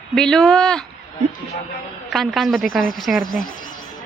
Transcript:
बिलू, कान कान बघते कसे करते.